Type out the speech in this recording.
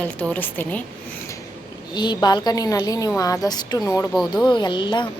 ತೋರಿಸ್ತೀನಿ. ಈ ಬಾಲ್ಕನಿನಲ್ಲಿ ನೀವು ಆದಷ್ಟು ನೋಡ್ಬೋದು ಎಲ್ಲ.